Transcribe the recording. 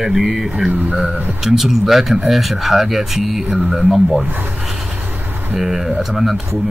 لل tensors، وده كان آخر حاجة في ال NumPy. أتمنى ان تكونوا.